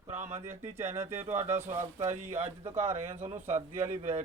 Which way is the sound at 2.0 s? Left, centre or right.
Right.